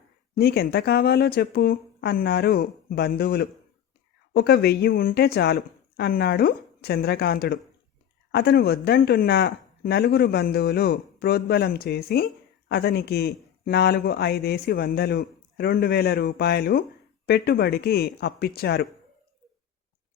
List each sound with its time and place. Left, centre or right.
0.3 s speech: left